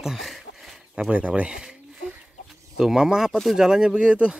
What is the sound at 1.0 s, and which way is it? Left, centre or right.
Speech, right.